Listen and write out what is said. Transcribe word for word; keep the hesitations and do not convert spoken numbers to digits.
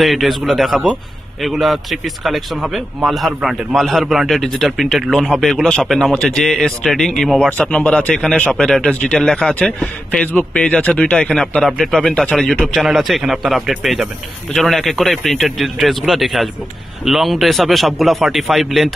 এই ড্রেসগুলো দেখাবো। এগুলা three piece collection হবে মালহার ব্র্যান্ডের, মালহার ব্র্যান্ডের digital printed loan হবে এগুলো। শপের নাম হচ্ছে J S trading. Imo WhatsApp number আছে এখানে, শপের অ্যাড্রেস ডিটেল লেখা আছে, ফেসবুক পেজ আছে দুইটা, এখানে আপনার আপডেট পাবেন। তাছাড়া ইউটিউব চ্যানেল আছে, এখানে আপনার আপডেট পেয়ে যাবেন। তো চলুন এক এক করে এই প্রিন্টেড ড্রেসগুলো দেখে আসবো। লং ড্রেস হবে সবগুলো, forty five length.